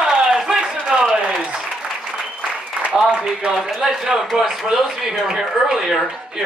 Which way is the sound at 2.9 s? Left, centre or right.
Right.